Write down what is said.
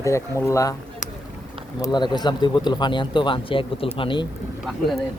এক মোল্লারে কইছিলাম দুই বোতল পানি আনতো, আনছি এক বোতল পানি। বাংলাদেশ।